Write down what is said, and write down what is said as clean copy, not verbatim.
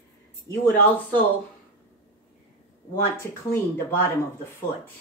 You would also want to clean the bottom of the foot.